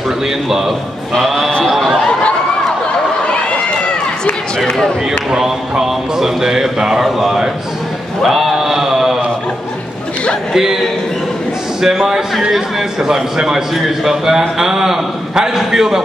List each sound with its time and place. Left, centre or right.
0.5 s speech: centre
1.1 s a sound: centre
5.4 s speech: centre
8.3 s a sound: centre
10.5 s speech: centre
11.8 s a man's voice: centre